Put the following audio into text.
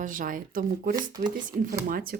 Тому користуйтесь інформацією.